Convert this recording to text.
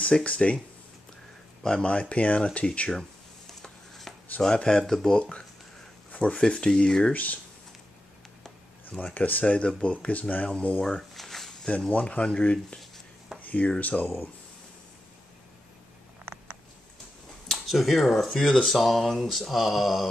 60 by my piano teacher. So I've had the book for 50 years. And like I say, the book is now more than 100 years old. So here are a few of the songs.